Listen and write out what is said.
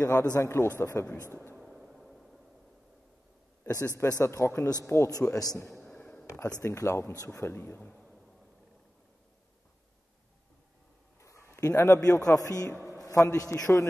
Gerade sein Kloster verwüstet. Es ist besser, trockenes Brot zu essen, als den Glauben zu verlieren. In einer Biografie fand ich die schöne